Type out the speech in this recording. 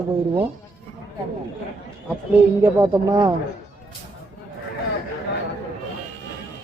போயிடுவோம். அப்படியே இங்கே பார்த்தோம்னா.